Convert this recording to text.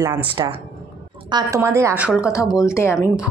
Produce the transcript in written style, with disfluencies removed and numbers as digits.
লাঞ্চটা। আর তোমাদের আসল কথা বলতে আমি